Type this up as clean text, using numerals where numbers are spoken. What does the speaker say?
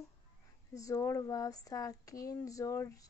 जोड़ वाव साकिन जोड़।